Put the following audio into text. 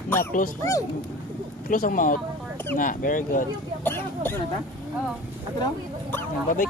Na, close. Close ang mouth. Na, very good. Bye-bye.